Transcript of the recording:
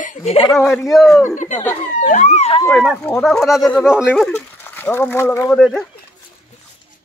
মুখতে ভৰাই দিলি অ'। ইমান খহটা খহটা যে তহঁতৰ হলিবোৰ। আকৌ মই লগাব দে এতিয়া।